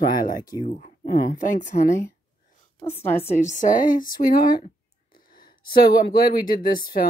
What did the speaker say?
Why I like you. Oh, thanks, honey. That's nice of you to say, sweetheart. So I'm glad we did this film.